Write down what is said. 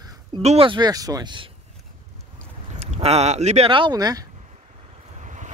Duas versões. A liberal, né?